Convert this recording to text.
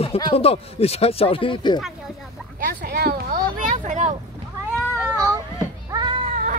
东东，你甩小力一点。不要甩到我，我不要甩到我。还要。